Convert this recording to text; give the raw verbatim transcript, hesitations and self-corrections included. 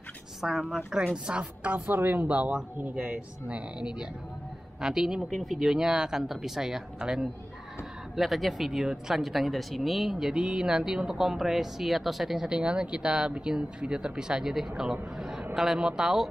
Sama crankshaft cover yang bawah ini guys. Nah ini dia. Nanti ini mungkin videonya akan terpisah ya. Kalian lihat aja video selanjutnya dari sini. Jadi nanti untuk kompresi atau setting-settingannya kita bikin video terpisah aja deh kalau kalian mau tahu.